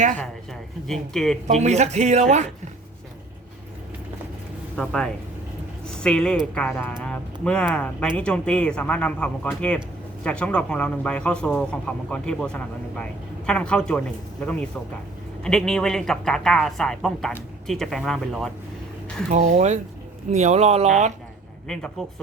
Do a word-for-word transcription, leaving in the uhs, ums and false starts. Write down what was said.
ใช่ใช่ยิง gauge ต้องมีสักทีแล้ววะ ใช่ต่อไปเซเลกาดานะครับ เมื่อใบนี้โจมตีสามารถนำเผ่ามังกรเทพ จากช่อง drop ของเราหนึ่งใบเข้า soul ของเผ่ามังกรเทพบนสนามเราหนึ่งใบ ถ้านำเข้าจั่วหนึ่งแล้วก็มี soulguard อัน deck นี้ไว้เล่นกับกาก้าสายป้องกันที่จะแปลงร่างเป็นลอส โอ้ยเหนียวรอลอส ได้ได้ได้เล่นกับพวก